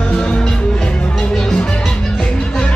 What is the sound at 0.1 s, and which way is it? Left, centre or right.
Music, left.